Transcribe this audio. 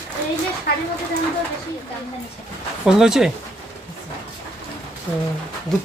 এই যে শাড়ির মধ্যে দেন তো বেশি জামদানি শাড়ি। পছন্দ হয়েছে? তো।